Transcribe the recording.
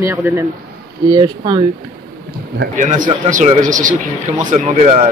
Meilleur d'eux-mêmes. Et je crois en eux. Il y en a certains sur les réseaux sociaux qui commencent à demander la,